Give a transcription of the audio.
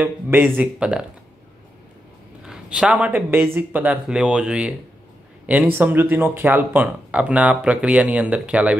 Basic પદાર્થ. શા માટે બેઝિક પદાર્થ લેવો જોઈએ એની સમજૂતીનો ખ્યાલ પણ આપના આ પ્રક્રિયાની અંદર ખ્યાલ આવી.